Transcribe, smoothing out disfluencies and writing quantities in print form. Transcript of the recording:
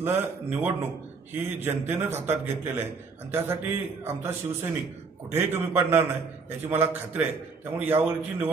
निवडणूक ही जनतेनंच हातात घेतलेली आहे आणि त्यासाठी आमचा शिवसैनिक कुठेही कमी पडणार नाही याची मला खात्री आहे. त्यामुळे यावरची निवडणूक.